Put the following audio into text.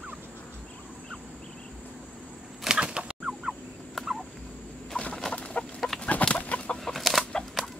(no speech)